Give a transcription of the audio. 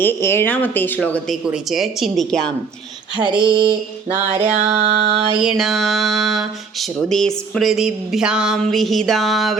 ഏഴാമത്തെ ശ്ലോകത്തെക്കുറിച്ച് ചിന്തിക്കാം. ഹരേ നാരായണ. ശ്രുതിസ്മൃതിഭ്യാം വിഹിതാ.